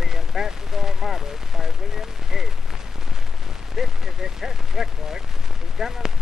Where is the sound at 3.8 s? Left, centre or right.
Centre.